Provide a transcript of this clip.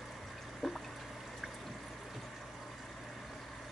(no speech)